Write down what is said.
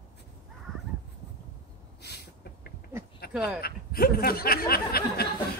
Cut.